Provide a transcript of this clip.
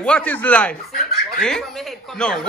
What is life? Eh? No.